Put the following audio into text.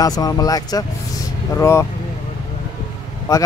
जहाँसम्म लाग्छ। र।